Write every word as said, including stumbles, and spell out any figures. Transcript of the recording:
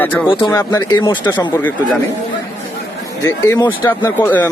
আচ্ছা, প্রথমে আপনার এই মোষটা সম্পর্কে একটু জানি যে এই মোষটা আপনার ক- আহ,